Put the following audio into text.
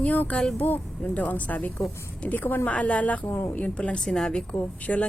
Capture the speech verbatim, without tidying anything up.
Nyo, kalbo. Yun daw ang sabi ko. Hindi ko man maalala kung yun palang sinabi ko. Siya lang.